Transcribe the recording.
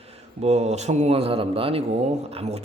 뭐 성공한 사람도 아니고 아무것도.